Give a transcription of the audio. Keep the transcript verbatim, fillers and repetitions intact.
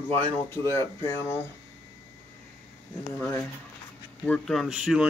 Vinyl to that panel, and then I worked on the ceiling.